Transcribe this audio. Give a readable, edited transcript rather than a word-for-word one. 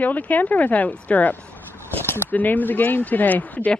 Be able to canter without stirrups. It's the name of the game today.